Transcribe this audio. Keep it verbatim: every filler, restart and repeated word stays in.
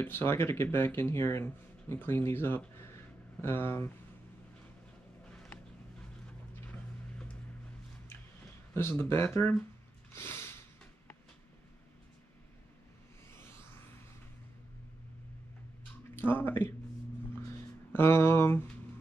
So I gotta get back in here and, and clean these up. Um, this is the bathroom. Hi. Um,